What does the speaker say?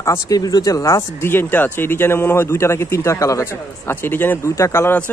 আজকের ভিডিওতে যে লাস্ট ডিজাইনটা আছে, এই ডিজাইনে মনে হয় দুইটা নাকি তিনটা কালার আছে। আচ্ছা, এই ডিজাইনে দুইটা কালার আছে।